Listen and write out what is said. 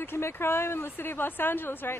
To commit crime in the city of Los Angeles right